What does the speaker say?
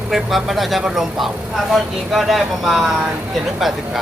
กริบครับไม่ได้ใช้พัดลมเป่าถ้าทอดจริงก็ได้ประมาณ7-80 ครั้ง